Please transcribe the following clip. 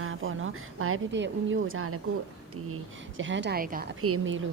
ပေါ့နော်။ဘာဖြစ်ဖြစ်ဦးမျိုးကိုကြားလဲကိုဒီရဟန်းတာတွေကအဖေအမေလို။